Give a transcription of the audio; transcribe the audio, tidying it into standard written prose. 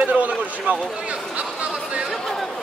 들어오는 거 조심하고.